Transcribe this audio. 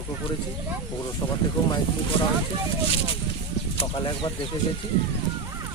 করেছি, পৌরসভা থেকেও মাইকিং করা হয়েছে। সকালে একবার দেখে গেছি।